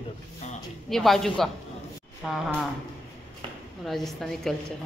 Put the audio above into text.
ये बाजू का. हाँ, राजस्थानी कल्चर.